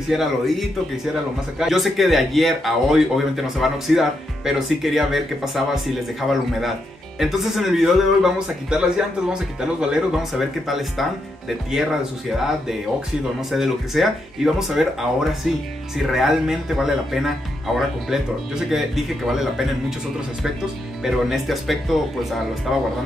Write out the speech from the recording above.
Hiciera lodito, que hiciera lo más acá. Yo sé que de ayer a hoy obviamente no se van a oxidar, pero sí quería ver qué pasaba si les dejaba la humedad. Entonces en el video de hoy vamos a quitar las llantas, vamos a quitar los valeros, vamos a ver qué tal están de tierra, de suciedad, de óxido, no sé, de lo que sea. Y vamos a ver ahora sí, si realmente vale la pena ahora completo. Yo sé que dije que vale la pena en muchos otros aspectos, pero en este aspecto pues lo estaba guardando.